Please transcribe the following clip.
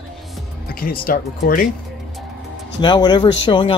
I can hit start recording. So now whatever's showing